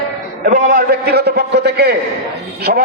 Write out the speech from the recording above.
এবং আমার ব্যক্তিগত পক্ষ থেকে সবাই।